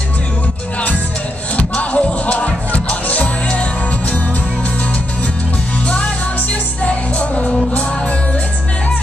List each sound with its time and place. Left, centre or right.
1.6 s music: left
6.8 s music: left